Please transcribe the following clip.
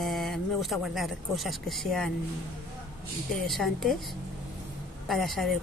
Me gusta guardar cosas que sean interesantes para saber.